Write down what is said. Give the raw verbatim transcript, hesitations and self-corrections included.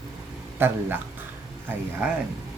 Tarlac. Ayan.